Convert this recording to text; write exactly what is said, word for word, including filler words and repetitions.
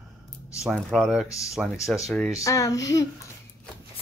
Slime products, slime accessories. Um.